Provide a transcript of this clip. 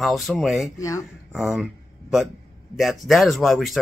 Some way. Yeah. But that is why we started.